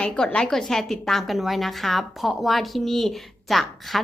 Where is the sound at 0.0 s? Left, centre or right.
Left.